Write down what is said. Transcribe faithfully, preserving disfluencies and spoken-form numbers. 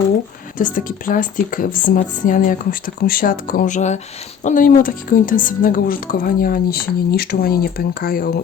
To jest taki plastik wzmacniany jakąś taką siatką, że one mimo takiego intensywnego użytkowania ani się nie niszczą, ani nie pękają.